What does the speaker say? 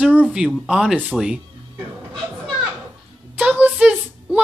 Serve you, honestly. That's not... Douglas is...